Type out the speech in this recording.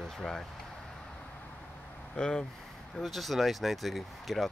This ride. It was just a nice night to get out.